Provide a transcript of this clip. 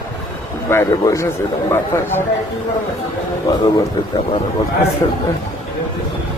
বাইরে বসেছিলাম বাতাস। পরবর্তীতে আমার বলতেছে।